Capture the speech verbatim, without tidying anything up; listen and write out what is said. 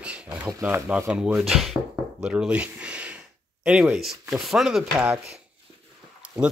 I hope not. Knock on wood, literally. Anyways, the front of the pack. Let's